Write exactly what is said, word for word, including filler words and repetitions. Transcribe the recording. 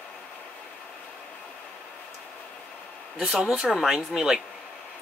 This almost reminds me, like,